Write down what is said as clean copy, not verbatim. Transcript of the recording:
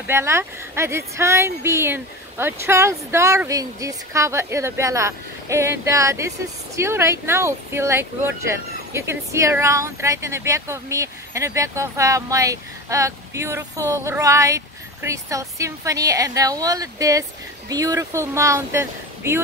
Ilhabela. At the time being, Charles Darwin discovered Ilhabela, and this is still right now feel like virgin. You can see around right in the back of me, in the back of my beautiful ride, Crystal Symphony, and all this beautiful mountain, beautiful.